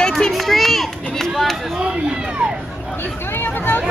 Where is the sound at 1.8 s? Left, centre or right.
Centre.